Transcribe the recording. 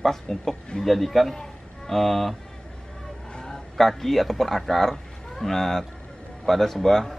Pas untuk dijadikan kaki ataupun akar, nah, pada sebuah.